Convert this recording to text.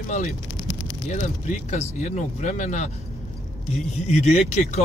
Imali jedan prikaz jednog vremena i rijeke.